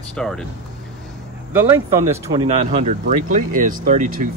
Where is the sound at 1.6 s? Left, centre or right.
Centre.